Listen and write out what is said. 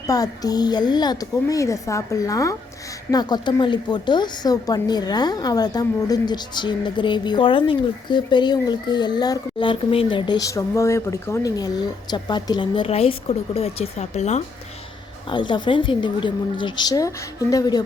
சப்பாத்தி எல்லாத்துக்குமே இதை சாப்பிட்லாம். நான் கொத்தமல்லி போட்டு சர்வ் பண்ணிடுறேன். அவ்வளோதான், முடிஞ்சிருச்சு இந்த கிரேவி. குழந்தைங்களுக்கு, பெரியவங்களுக்கு எல்லாருக்குமே இந்த டிஷ் ரொம்பவே பிடிக்கும். நீங்கள் சப்பாத்திலேருந்து ரைஸ் கூட கூட வச்சு சாப்பிட்லாம். அவ்வளோதான் ஃப்ரெண்ட்ஸ், இந்த வீடியோ முடிஞ்சிருச்சு. இந்த வீடியோ.